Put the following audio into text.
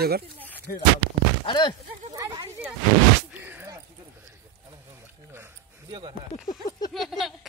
আরে। ভিডিও কর। হ্যাঁ।